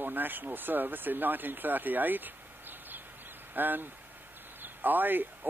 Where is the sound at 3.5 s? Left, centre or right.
Right.